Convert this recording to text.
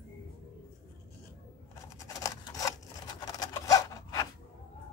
(no speech)